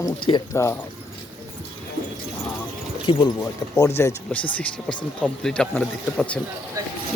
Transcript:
মোটামুটি একটা কি বলবো, একটা পর্যায়ে চলে আসছে, 60% কমপ্লিট আপনারা দেখতে পাচ্ছেন।